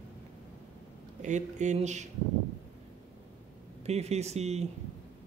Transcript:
8-inch PVC.